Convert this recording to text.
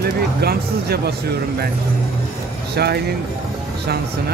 Böyle bir gamsızca basıyorum ben Şahin'in şansına.